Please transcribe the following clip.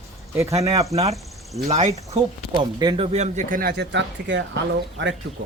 এখানে আপনার লাইট খুব কম, ডেন্ড্রোবিয়াম যেখানে আছে তার থেকে আলো আরেকটু কম।